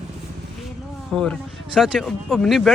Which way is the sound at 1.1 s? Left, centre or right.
Centre.